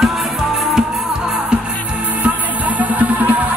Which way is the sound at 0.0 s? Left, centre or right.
Centre.